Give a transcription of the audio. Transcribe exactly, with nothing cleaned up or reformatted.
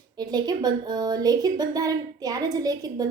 એટલે કે લેખિત બંધારણ ત્યારે જ લેખિત.